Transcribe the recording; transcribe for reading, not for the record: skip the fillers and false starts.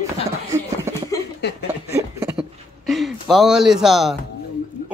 Vamos, Elisa.